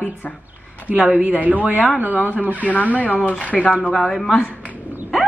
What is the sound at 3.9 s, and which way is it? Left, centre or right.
Speech, centre.